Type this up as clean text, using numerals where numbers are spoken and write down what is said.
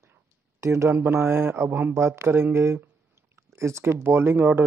3 run बनाए हैं। अब हम बात करेंगे इसके बॉलिंग ऑर्डर।